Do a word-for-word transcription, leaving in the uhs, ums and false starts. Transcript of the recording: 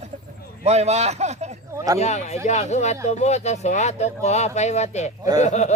ไม่ว่า ไอ้ย่างไอ้ย่างคือว่าตัวโมตัวสอตัวกอไปว่าเตะ เออ